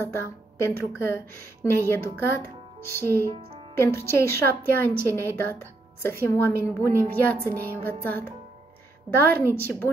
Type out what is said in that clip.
Ta, pentru că ne-ai educat și pentru cei 7 ani ce ne-ai dat, să fim oameni buni în viață ne-ai învățat. Darnici și buni.